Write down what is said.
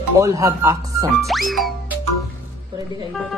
All have accent.